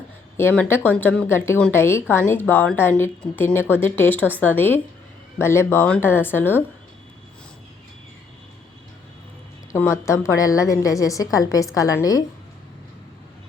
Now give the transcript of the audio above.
ఏమంటే కొంచెం గట్టిగా ఉంటాయి కానీ బాగుంటాయండి, తినే కొద్దీ టేస్ట్ వస్తుంది, భలే బాగుంటుంది అసలు. మొత్తం పొడల్లా దీంట్లో వేసేసి కలిపేసుకోవాలండి.